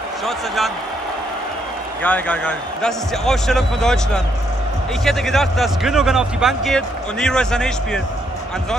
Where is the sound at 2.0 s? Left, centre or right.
Centre.